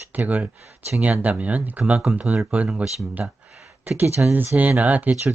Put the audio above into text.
주택을 증여한다면 그만큼 돈을 버는 것입니다. 특히 전세나 대출.